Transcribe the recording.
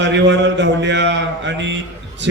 Revolver गावल्या आणि.